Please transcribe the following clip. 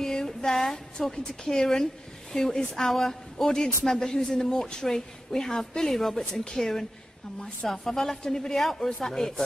You there talking to Kieran, who is our audience member who's in the mortuary. We have Billy Roberts and Kieran and myself. Have I left anybody out, or is that it?